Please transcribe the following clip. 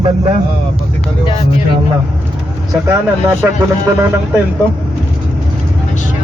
Banda. Pati kaliwa. Dami rin. Mashallah. Sa kanan, nasa punong-puno ng tent, oh. Masya.